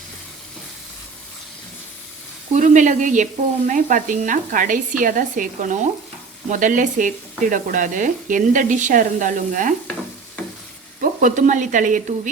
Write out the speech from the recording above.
குருமிளகு எப்போவுமே பார்த்திங்கன்னா கடைசியாக தான் சேர்க்கணும், முதல்ல சேர்த்துடக்கூடாது எந்த டிஷ்ஷாக இருந்தாலுங்க. இப்போது கொத்தமல்லி தலையை தூவி.